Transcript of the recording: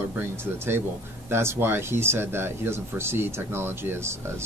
Are bringing to the table. That's why he said that he doesn't foresee technology as